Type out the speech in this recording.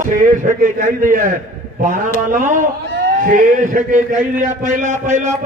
6 چھکے چاہیدے آ، 12 بالاں 6 چھکے چاہیدے آ۔ پہلا پہلا۔